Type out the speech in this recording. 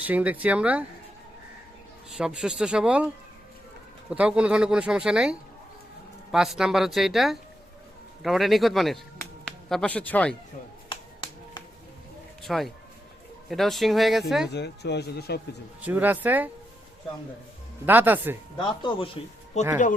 শিং দেখছি আমরা, সব সুস্থ সবল, কোথাও কোনো ধরনের কোনো সমস্যা নেই। 5 নাম্বার হচ্ছে এইটা, মোটামুটি নিখুঁত মানের। তার পাশে 6, 6, এটাও শিং হয়ে গেছে, সব কিছু, চুর আছে, দাঁত আছে, দাঁত তো অবশ্যই প্রতিটা।